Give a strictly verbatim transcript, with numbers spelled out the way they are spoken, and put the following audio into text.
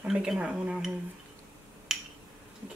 I'm making my own at home.